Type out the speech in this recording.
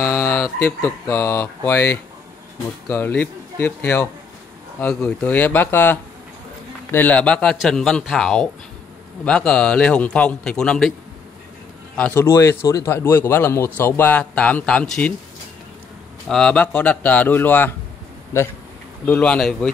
Tiếp tục quay một clip tiếp theo gửi tới bác. Đây là bác Trần Văn Thảo, bác ở Lê Hồng Phong, thành phố Nam Định. Số điện thoại đuôi của bác là 163889. Bác có đặt đôi loa đây, đôi loa này với.